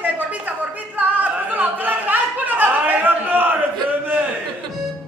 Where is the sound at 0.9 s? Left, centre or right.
Right.